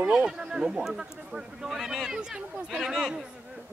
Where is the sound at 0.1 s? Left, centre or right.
Centre.